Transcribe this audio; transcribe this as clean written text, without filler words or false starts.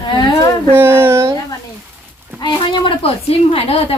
เออ แล้วบัดนี้ ไอ้เฮายังบ่ได้เปิดซิมให้เด้อแต่